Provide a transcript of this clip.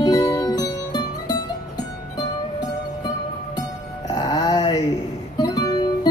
Ay.